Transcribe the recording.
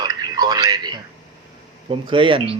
อดขึ้นก่อนเลยดิ ครับ ผมเคย